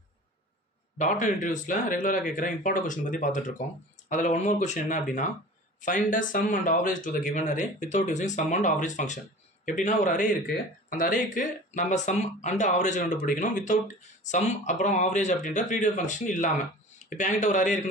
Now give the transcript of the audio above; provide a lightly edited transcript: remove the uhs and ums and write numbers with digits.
Dot இன்டர்வியூஸில் ரெகுலராக கேட்குற important question பற்றி பார்த்துட்டு இருக்கோம். அதில் one more question என்ன அப்படின்னா, find the sum and average to the given array without using sum and average function. எப்படின்னா, ஒரு அரே இருக்குது, அந்த அரேக்கு நம்ம some and average கண்டுபிடிக்கணும் வித்தவுட் சம் அப்புறம் ஆவரேஜ் அப்படின்ற ப்ரீடியர் ஃபங்க்ஷன் இல்லாமல். இப்போ என்கிட்ட ஒரு அரே இருக்குன்னு.